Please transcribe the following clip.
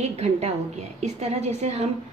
1 घंटा हो गया है। इस तरह जैसे हम